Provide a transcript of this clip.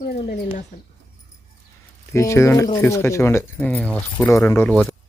ఉండే నిన్న అసలు. తీసేది ఉండే, తీసుకొచ్చి ఉండే. స్కూల్లో 2 రోజులు పోతే.